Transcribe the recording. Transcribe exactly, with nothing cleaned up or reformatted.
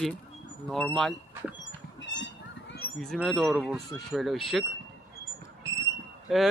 Normal yüzüme doğru vursun şöyle ışık.